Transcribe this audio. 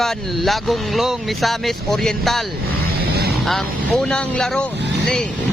Lagonglong, Misamis Oriental. Ang unang laro ni